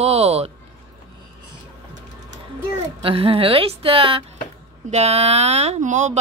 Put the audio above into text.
Goat. Where's the mobile?